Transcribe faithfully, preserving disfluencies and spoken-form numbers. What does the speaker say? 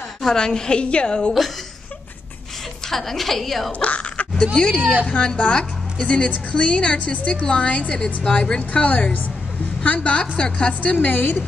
사랑해요. 사랑해요. The beauty of hanbok is in its clean artistic lines and its vibrant colors. Hanboks are custom made.